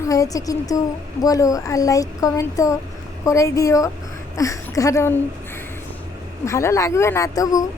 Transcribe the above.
হয়েছে কিন্তু বলো, আর লাইক কমেন্ট তো করেই দিও, কারণ ভালো লাগবে না তবু।